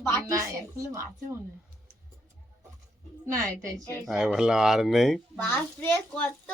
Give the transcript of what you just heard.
না, এগুলো আছে মনে হয়। না, এটাই শেষ। আমি বললাম আর নেই। বাপরে, কত।